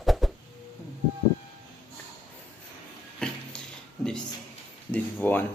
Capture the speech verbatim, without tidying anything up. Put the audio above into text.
This this one.